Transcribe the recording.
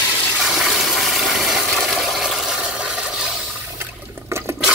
(no speech)